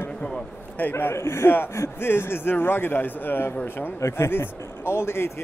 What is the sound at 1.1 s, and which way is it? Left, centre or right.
Speech, left.